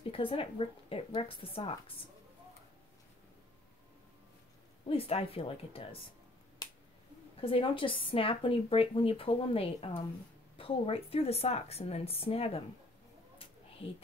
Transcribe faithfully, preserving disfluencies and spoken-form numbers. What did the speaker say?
Because then it, it wrecks the socks. At least I feel like it does. 'Cause they don't just snap when you break, when you pull them, they um, pull right through the socks and then snag them. I hate